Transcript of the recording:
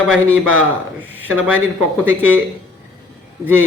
বাহিনী বা সেনাবাহিনীর পক্ষ থেকে যে